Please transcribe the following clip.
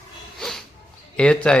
HI.